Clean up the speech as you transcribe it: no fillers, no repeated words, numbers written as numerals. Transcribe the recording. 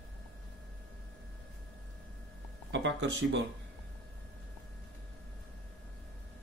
અપાકર્ષી બળ.